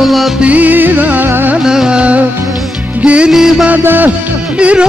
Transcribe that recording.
Latirana, geli manda miro.